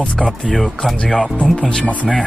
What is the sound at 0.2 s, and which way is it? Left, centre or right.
Speech, centre.